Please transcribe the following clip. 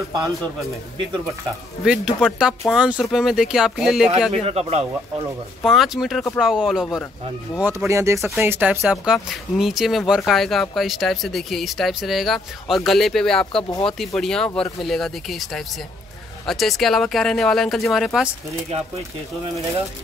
500 रुपये में with dupatta. With दुपट्टा 500 रुपये में देखिए आपके लिए लेके आ गया। मीटर कपड़ा होगा all over. 5 metre कपड़ा होगा ऑल ओवर। बहुत बढ़िया, देख सकते हैं इस टाइप से आपका नीचे में वर्क आएगा आपका, इस टाइप से देखिए इस टाइप से रहेगा। और गले पे भी आपका बहुत ही बढ़िया वर्क मिलेगा, देखिए इस टाइप से। अच्छा, इसके अलावा क्या रहने वाला है अंकल जी हमारे पास? तो देखिए आपको ये 600 में मिलेगा।